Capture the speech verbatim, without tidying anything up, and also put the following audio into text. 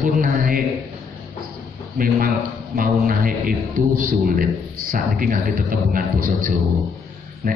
Pun naik, memang mau naik itu sulit. Saat ini ngangge tetembungan basa Jawa. Nek.